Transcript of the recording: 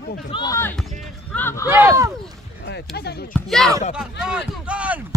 Hai, trebuie să joci.